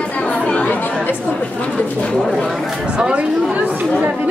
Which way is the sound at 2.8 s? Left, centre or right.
Centre.